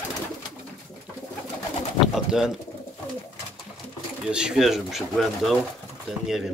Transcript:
A ten jest świeżym przybłędą. Ten nie wiem.